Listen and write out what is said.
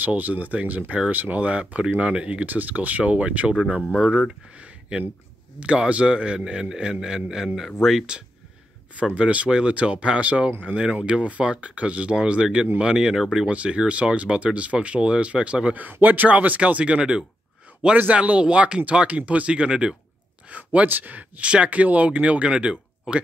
Assholes and the things in Paris and all that, putting on an egotistical show while children are murdered in Gaza and raped from Venezuela to El Paso, and they don't give a fuck because as long as they're getting money and everybody wants to hear songs about their dysfunctional aspects, like, what Travis Kelce gonna do? What is that little walking, talking pussy gonna do? What's Shaquille O'Neal gonna do? Okay.